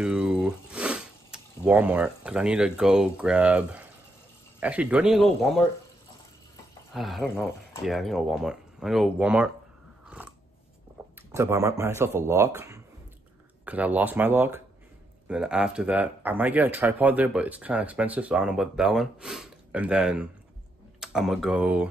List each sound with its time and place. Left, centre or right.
0.0 s speech: centre
6.9 s speech: centre
10.0 s biting: centre
11.0 s a sound: centre
11.3 s speech: centre